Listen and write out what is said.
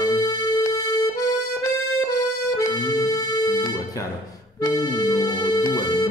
2, chiaro. 1, 2.